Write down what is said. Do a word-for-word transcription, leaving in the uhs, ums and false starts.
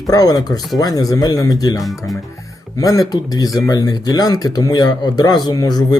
Право на користування земельними ділянками. У мене тут дві земельних ділянки, тому я одразу можу вибрати.